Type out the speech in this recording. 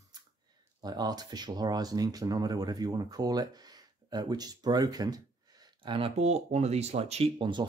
like artificial horizon inclinometer, whatever you want to call it, which is broken. And I bought one of these like cheap ones